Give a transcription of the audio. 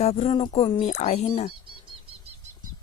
Gabru nuko mi ahina.